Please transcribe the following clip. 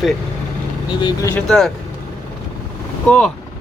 Не виключу так. О!